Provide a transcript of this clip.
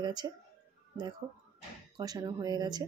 গেছে, দেখো কষানো হয়ে গেছে।